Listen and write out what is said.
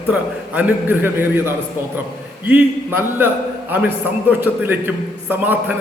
എത്ര അനുഗ്രഹമേറിയതാണ്. സ്തോത്രം. ഈ നല്ല ആമേൻ സന്തോഷത്തിലേക്കും സമാധാന.